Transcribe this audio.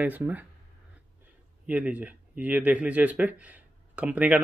इसमें ये लीजिए, ये देख लीजिए, इस पर कंपनी का।